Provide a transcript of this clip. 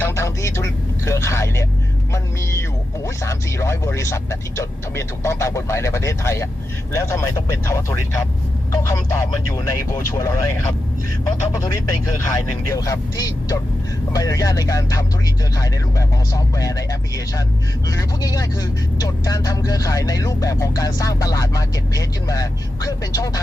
ทั้งที่ธุรกิจเครือข่ายเนี่ยมันมีอยู่โอ้ย300-400 บริษัทนะที่จดทะเบียนถูกต้องตามกฎหมายในประเทศไทยอ่ะแล้วทำไมต้องเป็นท็อปทัวริสครับ ก็คำตอบมันอยู่ในโบรชัวร์เราเลยครับ เพราะท็อปทัวริสเป็นเครือข่ายหนึ่งเดียวครับ ที่จดใบอนุญาตในการทำธุรกิจเครือข่ายในรูปแบบของซอฟต์แวร์ในแอปพลิเคชัน หรือพูดง่ายๆ คือจดการทำเครือข่ายในรูปแบบของการสร้างตลาด marketplace ขึ้นมา เพื่อเป็นช่องทาง